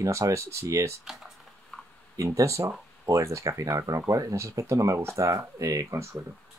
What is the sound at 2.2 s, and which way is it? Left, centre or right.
Speech, right.